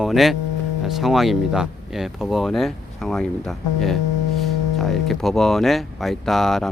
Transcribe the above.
상황입니다. 예, 법원의 상황입니다. 예. 자, 이렇게 법원에 와 있다라는.